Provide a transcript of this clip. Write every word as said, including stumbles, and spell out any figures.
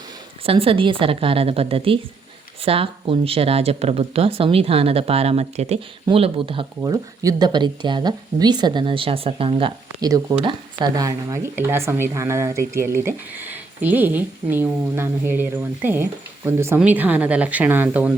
ಸಂಸದೀಯ ಸರ್ಕಾರದ ಪದ್ಧತಿ, ಸಾಕುಂಶ ರಾಜಪ್ರಭುತ್ವ, ಸಂವಿಧಾನದ ಪಾರಮ್ಯತೆ, ಮೂಲಭೂತ ಹಕ್ಕುಗಳು, ಯುದ್ಧ ಪರಿತ್ಯಾಗ, ದ್ವಿಸದನ ಶಾಸಕಾಂಗ. ಇದು ಕೂಡ ಸಾಧಾರಣವಾಗಿ ಎಲ್ಲ ಸಂವಿಧಾನದ ರೀತಿಯಲ್ಲಿದೆ. ಇಲ್ಲಿ ನೀವು ನಾನು ಹೇಳಿರುವಂತೆ ಒಂದು ಸಂವಿಧಾನದ ಲಕ್ಷಣ ಅಂತ ಒಂದು.